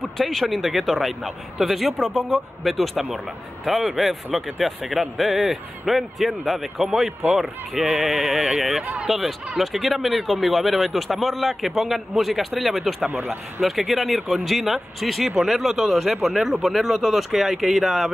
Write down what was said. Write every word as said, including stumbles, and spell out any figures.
Reputation in the ghetto right now. Entonces yo propongo Vetusta Morla. Tal vez lo que te hace grande no entienda de cómo y por qué. Entonces, los que quieran venir conmigo a ver Vetusta Morla, que pongan música estrella Vetusta Morla. Los que quieran ir con Gina, sí, sí, ponerlo todos, eh, ponerlo, ponerlo todos, que hay que ir a